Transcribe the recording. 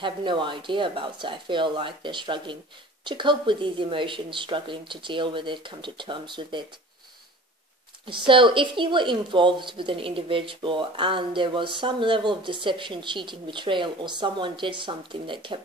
Have no idea about. So I feel like they're struggling to cope with these emotions, struggling to deal with it, come to terms with it. So if you were involved with an individual and there was some level of deception, cheating, betrayal, or someone did something that kept